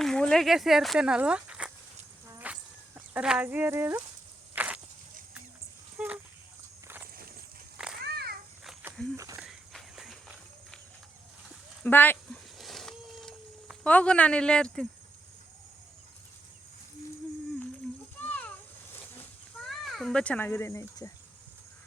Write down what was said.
ಮೂಲೆಗೆ ಸೇರ್ತೇನಲ್ವಾ ರಾಗಿ ಹರಿಯೋದು. ಬಾಯ್, ಹೋಗು, ನಾನು ಇಲ್ಲೇ ಇರ್ತೀನಿ. ತುಂಬ ಚೆನ್ನಾಗಿದೆ ನೇಚರ್.